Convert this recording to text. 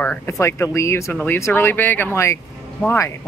It's like the leaves, when the leaves are really big, I'm like, why?